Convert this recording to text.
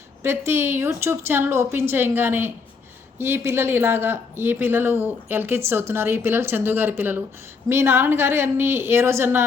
ప్రతి YouTube channel open చేయంగానే ఈ పిల్లలు ఇలాగా, ఈ పిల్లలు ఎల్కేజీ చదువుతున్నారు, ఈ పిల్లలు చందు గారి పిల్లలు, మీ నాన్నగారు అన్నీ ఏ రోజన్నా.